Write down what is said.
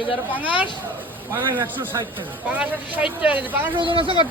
আর পাঙাশ? পাঙাশ 160 টাকা। পাঙাশ 160 টাকা কেজি। পাঙাশ ওজন আছে কত?